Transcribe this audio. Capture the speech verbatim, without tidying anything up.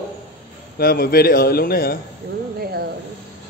Là mới về để ở luôn đấy hả? Ừ, về ở.